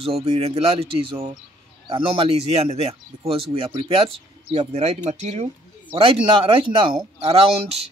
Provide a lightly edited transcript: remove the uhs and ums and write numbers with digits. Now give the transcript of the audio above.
Of irregularities or anomalies here and there, because we are prepared, we have the right material. Right now, around